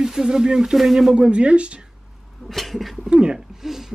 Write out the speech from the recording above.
Pizzę zrobiłem, której nie mogłem zjeść? Nie.